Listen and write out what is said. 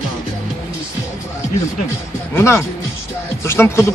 Їдемо, подивимось. Ну нам. То ж там, походу,